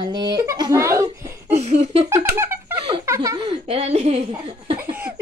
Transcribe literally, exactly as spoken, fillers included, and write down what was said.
Mali. Kaya ni.